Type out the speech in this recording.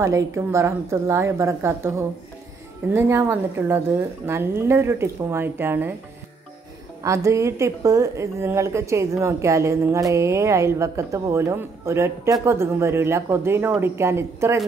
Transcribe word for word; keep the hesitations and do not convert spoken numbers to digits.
അലൈക്കും വറഹ്മത്തുള്ളാഹി വബറകാതുഹു. ഇന്ന് ഞാൻ വന്നിട്ടുള്ളത് നല്ലൊരു ടിപ്പുമായിട്ടാണ്. അത് ഈ ടിപ്പ് നിങ്ങൾക്ക് ചെയ്ത് നോക്കിയാൽ നിങ്ങളേ അയൽവക്കത്ത് പോലും ഒരൊറ്റ കൊതുകും വരില്ല. കൊതുകിനെ ഓടിക്കാൻ ഇത്ര.